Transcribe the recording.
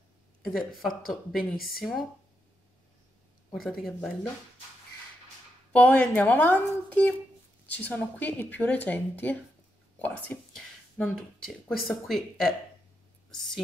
Ed è fatto benissimo. Guardate che bello. Poi andiamo avanti. Ci sono qui i più recenti, quasi, non tutti. Questo qui è